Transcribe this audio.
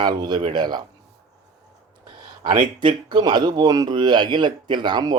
உதவிடலாம். அனைத்திற்கும் அதுபோன்று அகிலத்தில் நாம்.